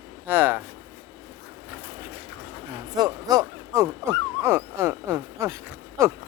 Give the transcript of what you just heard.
Tho, tho.